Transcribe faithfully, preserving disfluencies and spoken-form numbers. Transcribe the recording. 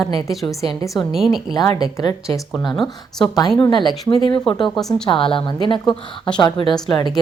అయితే చూసేయండి. సో నేను ఇలా డెకరేట్ చేసుకున్నాను. సో పైన ఉన్న లక్ష్మీదేవి ఫోటో కోసం చాలామంది నాకు ఆ షార్ట్ వీడియోస్లో అడిగారు.